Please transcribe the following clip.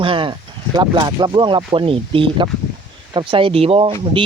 15 รับรากรับรวงรับผลนี่ดีกับใส่ดีบ่ดี